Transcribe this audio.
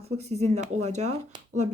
Sizinlə olacaq. Ola.